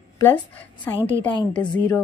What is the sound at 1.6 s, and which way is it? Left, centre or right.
Speech, centre.